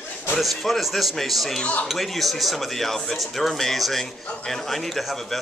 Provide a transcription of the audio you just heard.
But as fun as this may seem, wait till you see some of the outfits. They're amazing, and I need to have a vest.